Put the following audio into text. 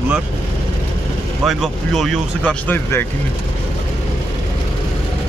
Aynı bak bu yol yoksa karşıdaydı belki.